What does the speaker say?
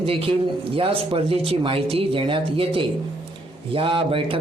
देखील या स्पर्धेची माहिती देण्यात येते. या बैठक.